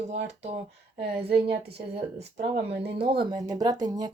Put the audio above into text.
Варто зайнятися справами не новими, не брати ніяких.